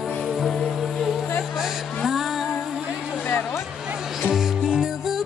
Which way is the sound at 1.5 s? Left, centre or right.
Centre.